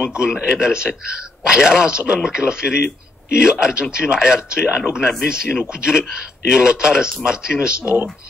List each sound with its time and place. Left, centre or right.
0.1 s speech: centre